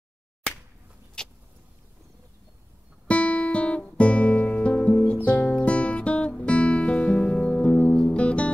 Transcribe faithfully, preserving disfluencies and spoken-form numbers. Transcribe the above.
(no speech)